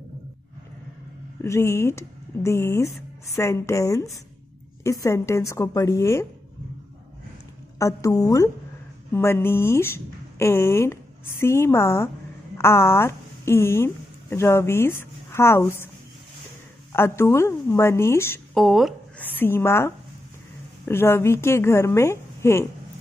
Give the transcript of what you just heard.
Read this sentence. इस sentence को पढ़िए। Atul, Manish and Seema are in Ravi's house. Atul, Manish और सीमा रवि के घर में हैं।